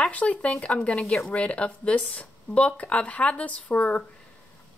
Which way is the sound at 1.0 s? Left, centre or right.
Centre.